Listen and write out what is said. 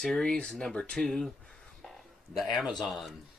Series number 2, The Amazon.